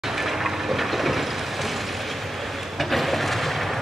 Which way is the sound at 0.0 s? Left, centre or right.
Centre.